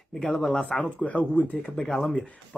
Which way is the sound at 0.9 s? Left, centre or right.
Left.